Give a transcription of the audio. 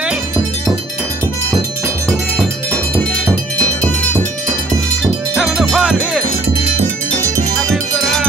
É, mandou fora, viu?